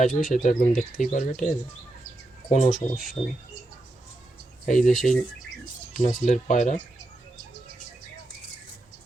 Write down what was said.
আসবে সে তো একদম দেখতেই পারবে, ঠিক আছে, কোনো সমস্যা নেই। এই দেশেই নসলের পায়রা।